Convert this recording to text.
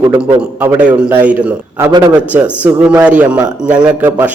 കുടുംബവും അവിടെ ഉണ്ടായിരുന്നു. അവിടെ വെച്ച് സുകുമാരിയമ്മ ഞങ്ങൾക്ക്